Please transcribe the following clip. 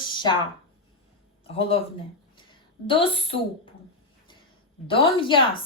Борща. Головне, до супу, до м'яса.